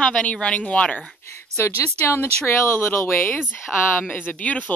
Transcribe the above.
Have any running water. So just down the trail a little ways is a beautiful